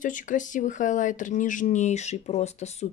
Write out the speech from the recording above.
Очень красивый хайлайтер, нежнейший, просто супер.